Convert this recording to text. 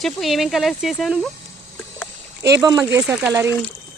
చెప్పు, ఏమేం కలర్స్ చేసావు నువ్వు? ఏ బొమ్మకి చేసావు కలరింగ్?